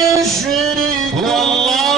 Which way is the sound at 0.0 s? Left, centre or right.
Centre.